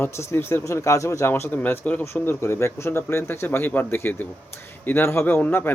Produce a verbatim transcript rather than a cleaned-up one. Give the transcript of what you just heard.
হচ্ছে স্লিভসের পোর্শনে কাজ হবে জামার সাথে ম্যাচ করে খুব সুন্দর করে। ব্যাক পোর্শনটা প্লেন থাকছে, বাকি পার্ট দেখিয়ে দেবো। ইনার হবে ওড়না।